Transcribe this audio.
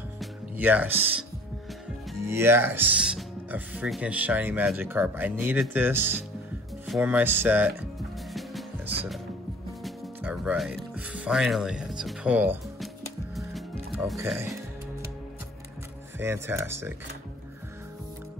Yes. Yes. A freaking shiny Magikarp. I needed this for my set. All right. Finally, it's a pull. Okay. Fantastic.